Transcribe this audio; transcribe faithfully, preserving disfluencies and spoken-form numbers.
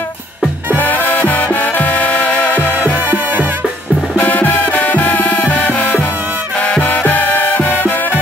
(no speech)